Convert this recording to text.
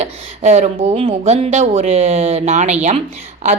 ரொம்பவும் உகந்த ஒரு நாணயம்.